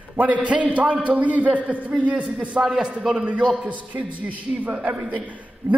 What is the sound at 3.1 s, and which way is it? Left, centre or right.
A man's voice, right.